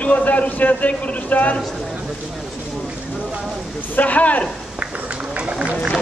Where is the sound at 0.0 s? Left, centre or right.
Left.